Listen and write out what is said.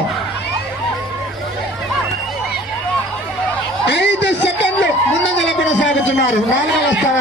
5 సెకండ్లు ముందంజలో కొనసాగుతున్నారు. నాలుగవ స్థానం.